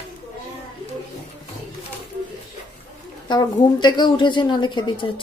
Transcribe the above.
তারপর ঘুম থেকে উঠেছে, নাহলে খেতে ইচ্ছা হচ্ছে।